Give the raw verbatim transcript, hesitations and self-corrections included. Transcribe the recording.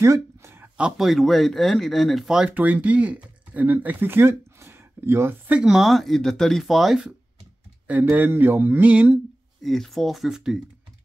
Upper is where it ends, it ends at five twenty, and then execute. Your sigma is the thirty-five, and then your mean is four fifty.